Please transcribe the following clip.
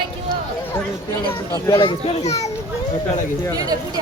पेढा घे, पेढा घे, पेढा घे.